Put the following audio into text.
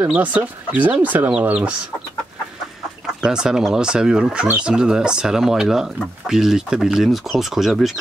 Nasıl? Güzel mi seramalarımız? Ben seramaları seviyorum. Kümesimde de seramayla birlikte bildiğiniz koskoca bir